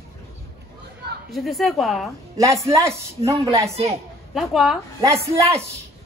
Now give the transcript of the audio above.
Je te sais quoi? La slash non glacée. La quoi? La slash.